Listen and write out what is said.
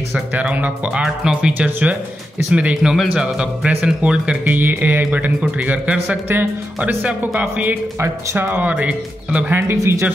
सकते हैं अराउंड आपको 8-9 फीचर्स जो है इसमें देखने को मिल जाता है। तो आप press and hold करके ये AI button को ट्रिगर कर सकते हैं और इससे आपको काफ़ी एक अच्छा और एक मतलब हैंडी फीचर्स।